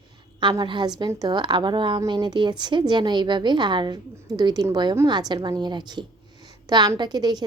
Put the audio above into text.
আমার হাজব্যান্ড তো আবারও আম এনে দিয়েছে, যেন এইভাবে আর 2-3 বয়ম আচার বানিয়ে রাখি। তো আমটাকে দেখে।